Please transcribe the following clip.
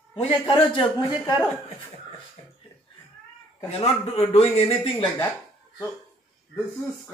मुझे करो जोक, मुझे करो। We are not doing anything like that. So this is.